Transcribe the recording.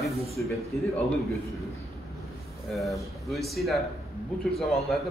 Bir musibet gelir, alır götürür. Dolayısıyla bu tür zamanlarda